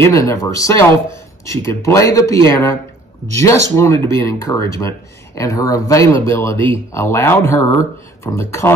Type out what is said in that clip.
In and of herself, she could play the piano, just wanted to be an encouragement, and her availability allowed her from the